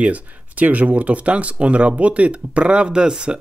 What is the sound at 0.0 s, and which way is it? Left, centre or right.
Speech, right.